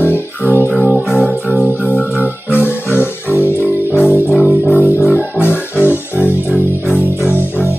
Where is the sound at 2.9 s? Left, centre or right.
Left.